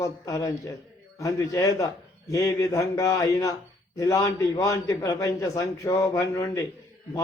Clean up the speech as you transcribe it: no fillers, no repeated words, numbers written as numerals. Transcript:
ఉత్తరం చేత. అందుచేత ఏ విధంగా అయినా ఇలాంటి ప్రపంచ సంక్షోభం నుండి.